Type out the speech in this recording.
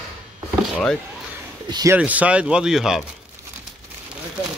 All right. Here inside, what do you have? I have